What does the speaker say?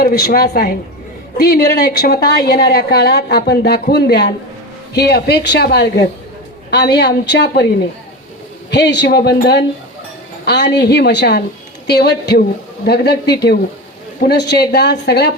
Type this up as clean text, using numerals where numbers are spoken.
विश्वास आहे. ती निर्णय क्षमता येणाऱ्या काळात आपण दाखवून द्याल ही अपेक्षा बाळगत आम्ही आमच्या परीने हे शिवबंधन आणि ही मशाल तेवत ठेवू, धगधगती ठेवू. पुनश्च एकदा सगळ्या.